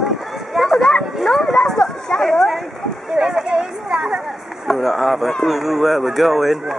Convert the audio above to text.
No, that's not shallow. Do not have a clue where we're going.